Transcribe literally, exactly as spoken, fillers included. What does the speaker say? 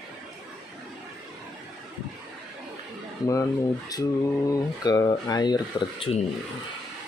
Menuju ke air terjun.